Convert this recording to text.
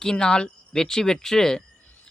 வெற்றி பெற்று.